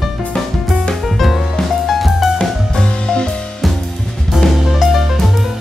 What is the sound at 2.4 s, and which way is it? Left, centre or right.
Music, centre.